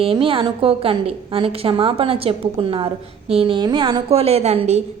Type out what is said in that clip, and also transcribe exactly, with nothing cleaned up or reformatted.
ఏమీ అనుకోకండి అని క్షమాపణ చెప్పుకున్నారు. నేనేమీ అనుకోలేదండీ.